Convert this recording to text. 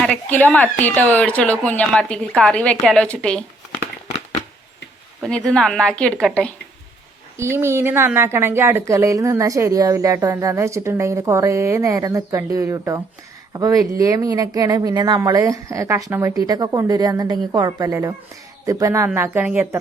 1/2 kilo മത്തിയിട്ടോ മേടിച്ചുള്ളൂ, കുഞ്ഞൻ മത്തി കറി വെക്കാലോ വെച്ചിട്ടേ. പിന്നെ ഇത് നന്നാക്കി എടുക്കട്ടെ. ഈ മീൻ നന്നാക്കണമെങ്കിൽ അടുക്കളയിൽ നിന്നാൽ ശരിയാവില്ല കേട്ടോ. എന്താണെന്ന് വെച്ചിട്ടുണ്ടെങ്കിൽ കുറേ നേരം നിൽക്കേണ്ടി വരും കേട്ടോ. അപ്പോൾ വലിയ മീനൊക്കെയാണ്. പിന്നെ നമ്മൾ കഷ്ണം വെട്ടിയിട്ടൊക്കെ കൊണ്ടുവരികയെന്നുണ്ടെങ്കിൽ കുഴപ്പമില്ലല്ലോ. ഇതിപ്പോൾ നന്നാക്കുകയാണെങ്കിൽ എത്ര